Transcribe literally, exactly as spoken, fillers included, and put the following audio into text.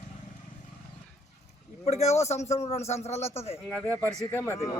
ఇప్పటికేవో సంవత్సరం రెండు సంవత్సరాలు వస్తుంది. అదే పరిస్థితే మాది.